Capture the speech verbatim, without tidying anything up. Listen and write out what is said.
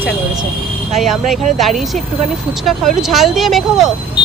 ইচ্ছা করেছে, তাই আমরা এখানে দাঁড়িয়েছি একটুখানি ফুচকা খাওয়া। একটু ঝাল দিয়ে মেখো গো।